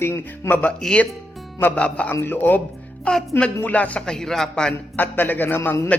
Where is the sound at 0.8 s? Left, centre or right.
Centre.